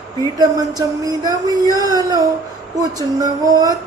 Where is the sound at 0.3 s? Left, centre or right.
Centre.